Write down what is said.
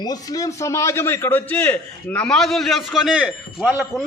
ముస్లిం సమాజం ఇక్కడ వచ్చి నమాజులు చేసుకొని వాళ్ళకున్న.